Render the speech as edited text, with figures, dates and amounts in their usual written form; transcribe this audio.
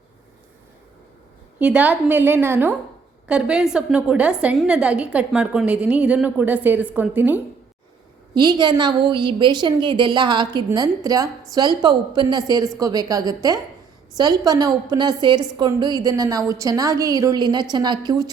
ಇದಾದಮೇಲೆ ನಾನು ಕರ್ಬೇವಿನ ಸೊಪ್ಪನ್ನು ಕೂಡ ಸಣ್ಣದಾಗಿ ಕಟ್ ಮಾಡ್ಕೊಂಡಿದ್ದೀನಿ, ಇದನ್ನು ಕೂಡ ಸೇರಿಸ್ಕೊತೀನಿ. ಈಗ ನಾವು ಈ ಬೇಸನ್ಗೆ ಇದೆಲ್ಲ ಹಾಕಿದ ನಂತರ ಸ್ವಲ್ಪ ಉಪ್ಪನ್ನು ಸೇರಿಸ್ಕೋಬೇಕಾಗುತ್ತೆ. ಸ್ವಲ್ಪ ನಾವು ಉಪ್ಪನ್ನ ಸೇರಿಸ್ಕೊಂಡು ಇದನ್ನು ನಾವು ಚೆನ್ನಾಗಿ ಈರುಳ್ಳಿನ ಚೆನ್ನಾಗಿ.